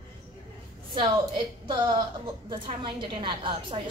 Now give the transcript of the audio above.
So the timeline didn't add up, so I just